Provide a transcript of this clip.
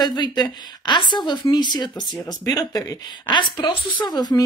Следвайте. Аз съм в мисията си, разбирате ли? Аз просто съм в